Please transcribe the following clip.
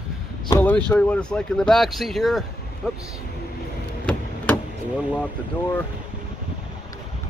So let me show you what it's like in the back seat here. Oops. We'll unlock the door.